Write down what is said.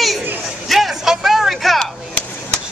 Yes, America.